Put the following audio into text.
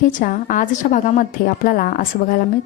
च्या आजच्या भागामध्ये आपल्याला असं बघायला मिळतं.